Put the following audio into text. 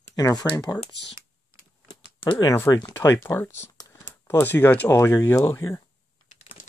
Interframe parts. Or interframe type parts. Plus you got all your yellow here.